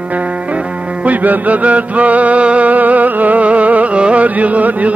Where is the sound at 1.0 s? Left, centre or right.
Right.